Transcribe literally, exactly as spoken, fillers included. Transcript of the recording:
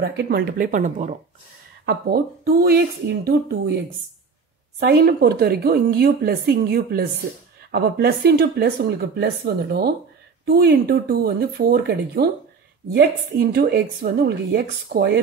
Bracket multiply பண்ண போகிறோம். அப்போது two x into two x, சைனை பொறுத்த வரைக்கும் இங்கேயும் ப்ளஸ் இங்கேயும் ப்ளஸ். அப்போ plus into plus உங்களுக்கு ப்ளஸ் வந்துடும். Two into two வந்து ஃபோர் கிடைக்கும். X into X வந்து உங்களுக்கு எக்ஸ் ஸ்கொயர்.